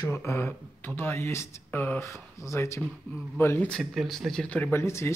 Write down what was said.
Туда есть, за этим больницей, на территории больницы есть.